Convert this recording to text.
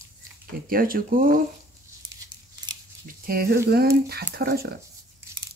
이렇게 떼어주고 밑에 흙은 다 털어줘요.